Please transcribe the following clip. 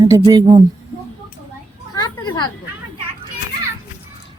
এটা বেগুন।